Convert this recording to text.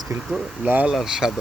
কিন্তু লাল আর সাদা।